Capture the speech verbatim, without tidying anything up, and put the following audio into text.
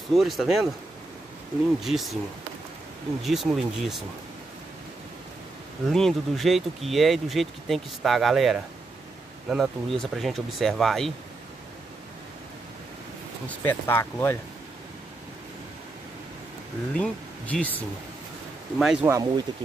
Flores, tá vendo? Lindíssimo. Lindíssimo, lindíssimo. Lindo do jeito que é e do jeito que tem que estar, galera. Na natureza pra gente observar aí. Um espetáculo, olha. Lindíssimo. E mais uma moita aqui.